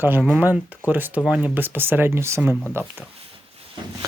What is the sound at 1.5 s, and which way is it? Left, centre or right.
Speech, right.